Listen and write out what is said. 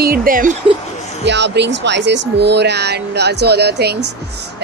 Feed them. Yeah, bring spices more and also other things.